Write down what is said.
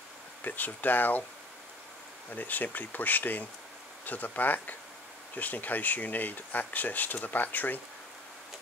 Bits of dowel, and it's simply pushed in to the back just in case you need access to the battery.